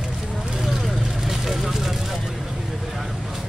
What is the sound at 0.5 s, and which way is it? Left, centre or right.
Vehicle, centre.